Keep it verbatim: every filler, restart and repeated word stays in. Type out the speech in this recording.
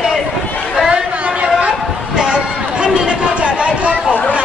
Third runner-up แต่ท่านนี้นะคะจะได้ค่าของราง